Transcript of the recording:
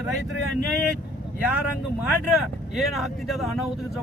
ರೈತರಿಗೆ ಅನ್ಯಾಯ ಐತಿ. ಯಾರ ಹಂಗ ಮಾಡ್ರ ಏನ್ ಆಗ್ತೈತಿ ಅದು ಅನಾಹುತಕ್ಕೆ.